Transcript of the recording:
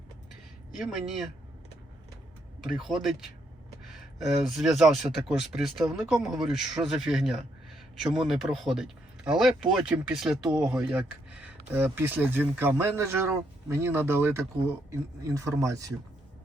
І мені приходить, зв'язався також з представником, говорю, що за фігня, чому не проходить. Але потім, після того, як після дзвінка менеджеру, мені надали таку інформацію.